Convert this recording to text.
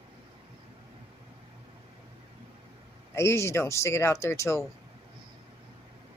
I usually don't stick it out there till